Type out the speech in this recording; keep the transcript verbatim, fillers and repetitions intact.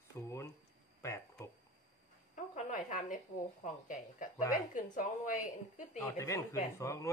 ศูนย์แปดหก เอ้า เขาหน่อยถามในปูของใจกะตะเว้นขึ้นสองหน่วยคือตี เอา เป็น ตะเว้นขึ้นสองหน่วย